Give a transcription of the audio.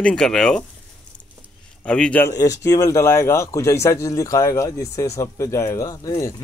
नहीं कर रहे हो अभी, HTML डलाएगा, कुछ ऐसा चीज लिखाएगा जिससे सब पे जाएगा नहीं।